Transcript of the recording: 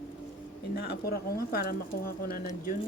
Inaapura ko nga para makuha ko na ng June.